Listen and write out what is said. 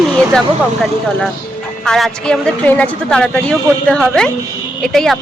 নিয়ে যাব কঙ্কালীতলা। আর আজকে আমাদের ট্রেন আছে, তো তাড়াতাড়িও করতে হবে। এটাই।